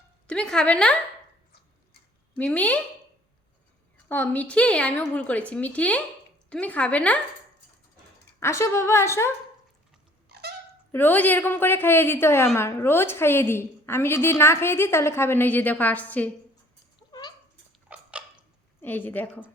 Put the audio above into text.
তুমি খাবে না মিমি? ও মিঠি, আমিও ভুল করেছি। মিঠি, তুমি খাবে না? আসো বাবা, আসো। রোজ এরকম করে খাইয়ে দিতে হয় আমার, রোজ খাইয়ে দিই। আমি যদি না খাইয়ে দিই তাহলে খাবে না। এই যে দেখো আসছে, এই যে দেখো।